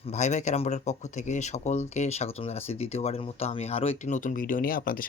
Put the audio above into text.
ভাই ভাই ক্যারাম বোর্ডের পক্ষ থেকে সকলকে স্বাগতম জানাচ্ছি। দ্বিতীয়বারের মতো আমি আরও একটি নতুন ভিডিও নিয়ে আপনাদের।